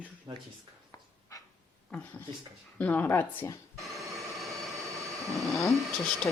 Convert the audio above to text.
Naciska. Naciska się. No, racja. Czyszczenie.